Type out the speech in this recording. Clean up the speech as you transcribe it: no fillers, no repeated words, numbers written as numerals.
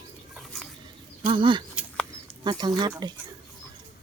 มา มา มาทางฮัดเลย